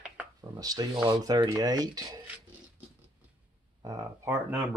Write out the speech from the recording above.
From a steel 038. Part number.